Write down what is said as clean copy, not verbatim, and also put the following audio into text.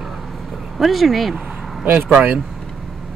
What is your name? My name's Brian.